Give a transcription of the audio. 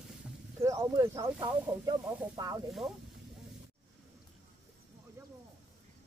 คือเอามือเช้าเขาจมเอาเขาเปล่าเดี๋ยวบ่